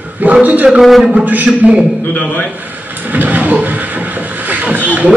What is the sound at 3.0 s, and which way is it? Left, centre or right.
Beatboxing, right.